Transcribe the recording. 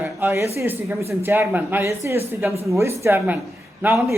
SC ST commission chairman, நான் SC ST commission vice chairman, நான் வந்து.